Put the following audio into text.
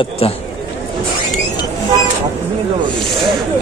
Bitta.